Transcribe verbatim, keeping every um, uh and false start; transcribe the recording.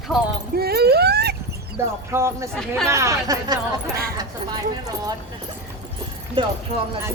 ทอง ดอกทองนะสิไม่ว่า ดอกค่ะแบบสบายไม่ร้อน ดอกทองนะสิ.